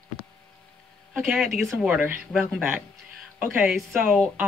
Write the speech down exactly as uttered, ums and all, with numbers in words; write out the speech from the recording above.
Okay, I had to get some water. Welcome back. Okay, so.